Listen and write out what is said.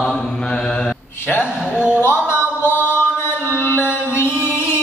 شهر رمضان الذي.